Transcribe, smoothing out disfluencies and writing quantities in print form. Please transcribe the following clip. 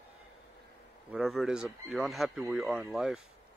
Whatever it is, you're unhappy where you are in life.